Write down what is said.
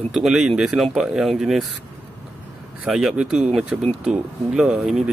Bentuk pun lain. Biasa nampak yang jenis sayap dia tu macam bentuk ular. Ini dia.